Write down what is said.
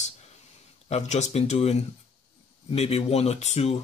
I've just been doing maybe one or two